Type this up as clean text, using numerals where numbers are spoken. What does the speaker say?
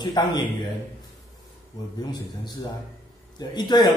去当演员，我不用写程式啊。对，一堆人。